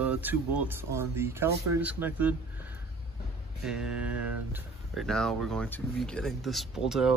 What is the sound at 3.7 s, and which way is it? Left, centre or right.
Speech, centre.